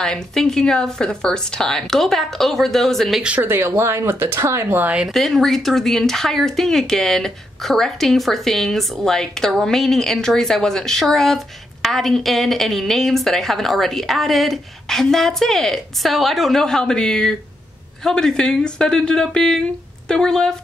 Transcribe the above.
I'm thinking of for the first time. Go back over those and make sure they align with the timeline, then read through the entire thing again, correcting for things like the remaining injuries I wasn't sure of, adding in any names that I haven't already added, and that's it. So I don't know how many things that ended up being that were left.